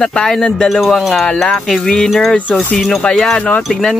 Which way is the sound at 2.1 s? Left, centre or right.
Centre.